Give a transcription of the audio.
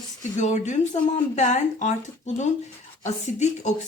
Gördüğüm zaman ben artık bunun asidik oksit.